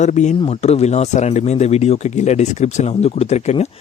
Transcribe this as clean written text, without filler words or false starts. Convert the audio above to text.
தொடர்பு எண் மற்றும் விலாசம் ரெண்டுமே இந்த வீடியோக்கு கீழே டிஸ்கிரிப்ஷனில் வந்து கொடுத்துருக்கேங்க.